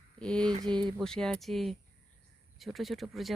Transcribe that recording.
এই যে বসে আছে ছোট ছোট প্রজা।